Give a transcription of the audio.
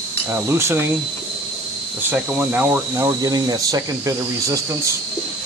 Loosening the second one. Now we're getting that second bit of resistance.